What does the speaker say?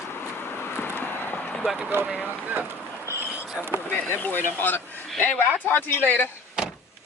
You about to go now. That boy done fought up. Anyway, I'll talk to you later.